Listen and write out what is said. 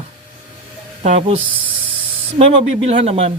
Tapos may mabibilhan naman.